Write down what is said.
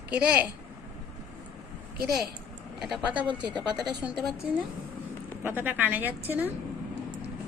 কিরে কিরে, একটা কথা বলছি তো, কথাটা শুনতে পাচ্ছিস না? কথাটা কানে যাচ্ছে না?